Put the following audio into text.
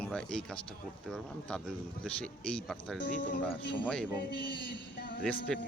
তোমরা এই কাজটা করতে পারবে। আমি তাদের উদ্দেশ্যে এই বার্তাটা দিই, তোমরা সময় এবং রেসপেক্ট।